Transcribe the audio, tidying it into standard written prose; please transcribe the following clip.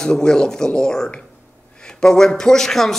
The will of the Lord. But when push comes